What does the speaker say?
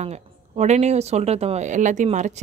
உடனே சொல்கிறத எல்லாத்தையும் மறைச்சி.